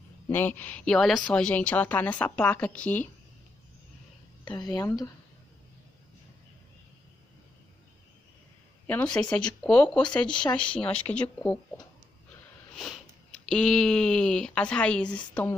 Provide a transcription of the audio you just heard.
Né? E olha só, gente, ela tá nessa placa aqui. Tá vendo? Eu não sei se é de coco ou se é de xaxim, eu acho que é de coco. E as raízes estão